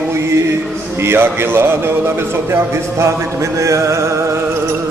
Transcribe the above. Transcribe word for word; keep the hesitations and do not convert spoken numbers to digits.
Мої, як і лани на висотях і ставить мене.